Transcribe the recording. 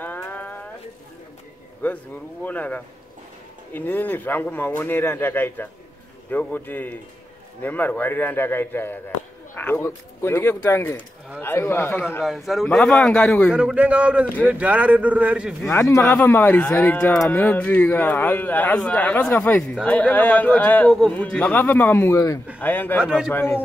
Because uri kuona ka, inini zvangu maonero andakaita ndokuti nemarwariro andakaita yaka. Kondike kutange. Makafa kangani ko? Saka kudenga vakutonzi tine dhara redu rina richivhizita. Mati makafa makaresurrecta, hameno kuti akasika 5. Kudenga matoo chipoko futi. Makafa makamuka. Ayanga ari Matoo chipoko.